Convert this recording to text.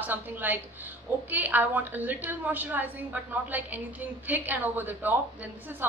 Something like, okay, I want a little moisturizing but not like anything thick and over the top, then this is